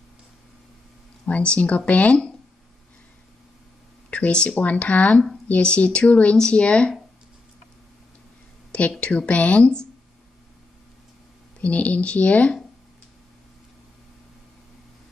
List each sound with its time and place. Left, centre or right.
1.2 s speech: left
4.1 s speech: left
9.0 s speech: left
11.6 s speech: left